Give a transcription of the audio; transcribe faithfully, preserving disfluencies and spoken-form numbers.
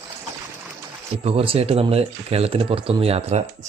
ഇപ്പോൾ കുറച്ചായിട്ട് നമ്മൾ കേരളത്തിന് പുറത്തൊന്നും യാത്ര.